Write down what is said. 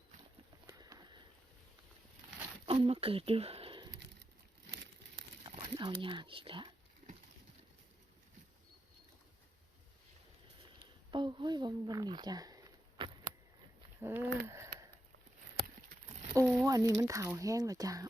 มันมาเกิดอยู่ มันเอายากอีกแล้ว โอ้ย เบิ่งนี่จ้ะ โอ้ อันนี้มันเฒ่าแฮงแล้วจ้ะ